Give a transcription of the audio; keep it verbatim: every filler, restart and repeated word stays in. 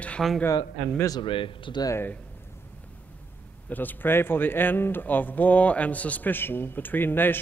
Hunger and misery today. Let us pray for the end of war and suspicion between nations.